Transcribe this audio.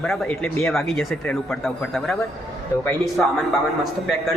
બરાબર? એટલે 2 વાગી જશે ટ્રેન ઉપડતા ઉપડતા, બરાબર? તો કંઈ નહીં, સામાન બામાન મસ્ત પેક કરી.